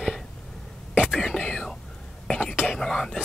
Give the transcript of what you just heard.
If you're new and you came along this